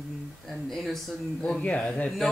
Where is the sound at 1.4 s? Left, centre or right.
Centre.